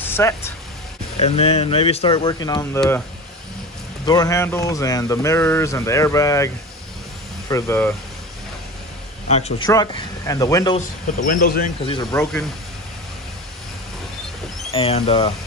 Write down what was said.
Set. And then maybe start working on the door handles and the mirrors and the airbag for the actual truck and the windows. Put the windows in because these are broken. And